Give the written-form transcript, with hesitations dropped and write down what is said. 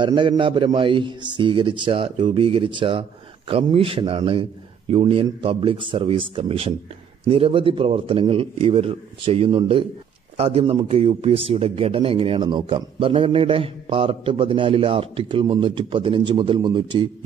ഭരണഘടനാപരമായി സ്വീകരിച്ച, രൂപീകരിച്ച കമ്മീഷനാണ് union public service commission. നിരവധി പ്രവർത്തനങ്ങൾ ഇവർ ചെയ്യുന്നുണ്ട്. ആദ്യം നമുക്ക് UPSCയുടെ ഘടന എങ്ങനെയാണെന്ന് നോക്കാം. ഭരണഘടനയുടെ പാർട്ട് 14-ലെ ആർട്ടിക്കിൾ 315 മുതൽ 300.